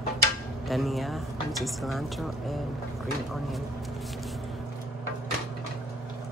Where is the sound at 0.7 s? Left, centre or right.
Centre.